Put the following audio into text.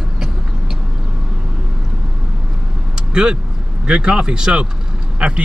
Good, good coffee. So after